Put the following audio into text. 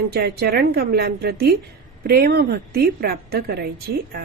चरणकमलांप्रती प्रेमभक्ती प्राप्त करायची.